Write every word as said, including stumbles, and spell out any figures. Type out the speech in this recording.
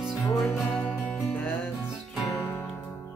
For love that's true.